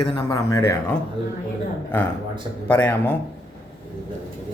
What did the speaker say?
Number അമ്മയുടെയാണോ? ആ, പറയാമോ?